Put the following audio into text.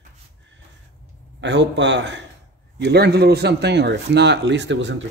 I hope you learned a little something, or if not, at least it was entertaining.